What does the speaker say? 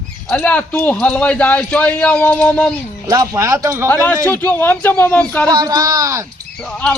અલ્યા, તું હલવાઈ જાય છો અહીંયા ઓમ ઓમ ઓમ. અલા ભયા, તને ખબર અલા, શું થયું? ઓમ ચમ ઓમ ઓમ કરે છે તું? પુષ્પારાજ. આ.